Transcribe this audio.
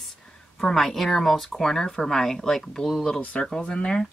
For my innermost corner, for my like blue little circles in there.